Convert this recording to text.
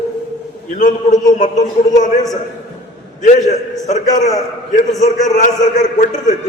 ಇನ್ನೊಂದು ಕೊಡುದು, ಮತ್ತೊಂದು ಕೊಡುದು, ಅದೇನು ಸರ್? ದೇಶ ಸರ್ಕಾರ, ಕೇಂದ್ರ ಸರ್ಕಾರ, ರಾಜ್ಯ ಸರ್ಕಾರ ಕೊಟ್ಟಿರ್ತೈತಿ.